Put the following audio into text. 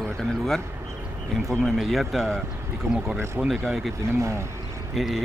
Acá en el lugar, en forma inmediata y como corresponde cada vez que tenemos.